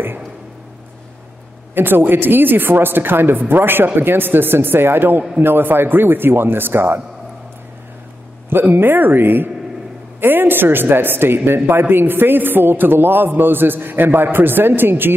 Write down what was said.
And so it's easy for us to kind of brush up against this and say, I don't know if I agree with you on this, God. But Mary answers that statement by being faithful to the law of Moses and by presenting Jesus.